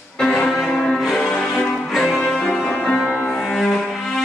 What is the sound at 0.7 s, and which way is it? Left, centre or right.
Change ringing, centre.